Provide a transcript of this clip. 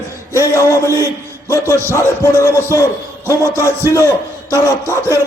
এই আওয়ামী লীগ গত 15.5 বছর ক্ষমতায় ছিল, তারা তাদের।